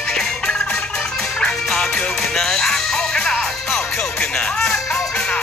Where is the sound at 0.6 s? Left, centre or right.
Left.